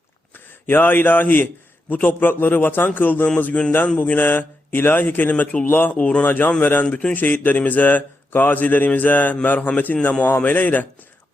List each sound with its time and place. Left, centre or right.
0.3 s a man's voice: left
3.8 s a man's voice: left
6.2 s a man's voice: left